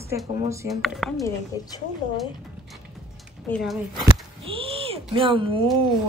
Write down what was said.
Como siempre. Ay, miren qué chulo, Mírame. Mi amor.